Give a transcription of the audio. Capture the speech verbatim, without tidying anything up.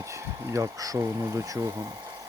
Як, що воно до чого.